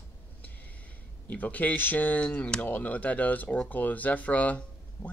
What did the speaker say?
Evocation, we all know what that does. Oracle of Zefra. What?